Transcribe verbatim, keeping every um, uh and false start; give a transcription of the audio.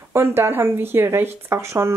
Und dann haben wir hier rechts auch schon